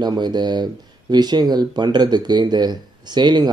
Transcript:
நம்ம இந்த விஷயங்கள் பண்ணுறதுக்கு இந்த செயிலிங்.